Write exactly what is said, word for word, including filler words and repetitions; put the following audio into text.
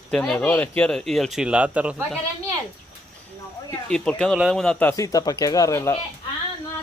Tenedores quiere. Y el chilate, Rosita. ¿Va a querer miel? No, ¿Y, y por qué no le dan una tacita para que agarre la...? Que, ah, no.